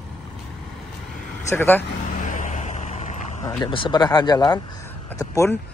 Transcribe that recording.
Saya kata dia bersebelahan jalan ataupun.